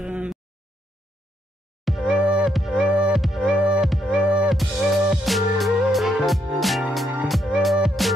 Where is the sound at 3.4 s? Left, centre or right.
Right.